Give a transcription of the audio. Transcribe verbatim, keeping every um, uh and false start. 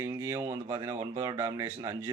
இங்கேயும் வந்து பார்த்தீங்கன்னா ஒன்பதோட டாமினேஷன் அஞ்சு.